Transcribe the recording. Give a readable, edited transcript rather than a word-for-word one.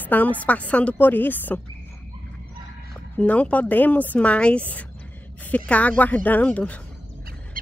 Estamos passando por isso. Não podemos mais ficar aguardando.